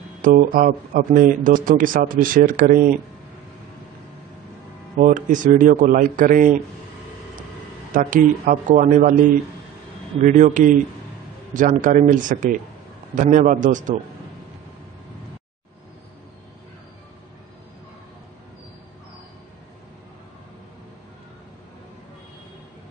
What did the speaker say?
तो आप अपने दोस्तों के साथ भी शेयर करें और इस वीडियो को लाइक करें ताकि आपको आने वाली वीडियो की जानकारी मिल सके। धन्यवाद दोस्तों।